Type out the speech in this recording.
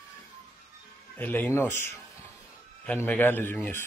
Ελεεινός. Κάνει μεγάλες ζημιές.